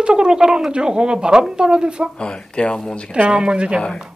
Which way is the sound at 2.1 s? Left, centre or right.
Centre.